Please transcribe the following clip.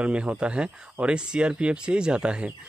में होता है और ये CRPF से ही जाता है।